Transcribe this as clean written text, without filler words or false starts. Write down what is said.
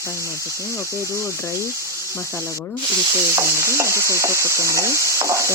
Fry ಮಾಡ್ಕೊತೀನಿ. Okay, ಇದು dry ಮಸಾಲೆಗಳು, ಇದಿಷ್ಟೇ ಯೂಸ್ ಮಾಡೋದು. ಮತ್ತು ಸ್ವಲ್ಪ ಕೊತ್ತಂಬರಿ.